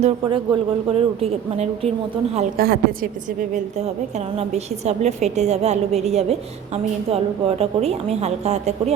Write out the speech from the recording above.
সুন্দর করে গোল গোল করে রুটি, মানে রুটির মতন হালকা হাতে চেপে চেপে বেলতে হবে, কেননা বেশি চাপলে ফেটে যাবে, আলু বেরিয়ে যাবে। আমি কিন্তু আলুর পরোটা করি, আমি হালকা হাতে করি।